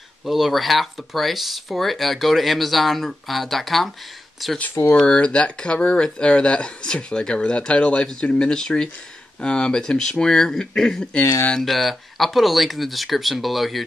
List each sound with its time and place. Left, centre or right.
0.2 s speech: centre
4.9 s speech: centre